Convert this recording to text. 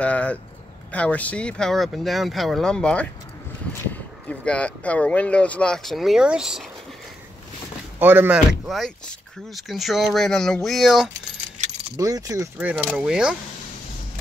Power seat, power up and down, power lumbar. You've got power windows, locks, and mirrors. Automatic lights, cruise control right on the wheel, Bluetooth right on the wheel.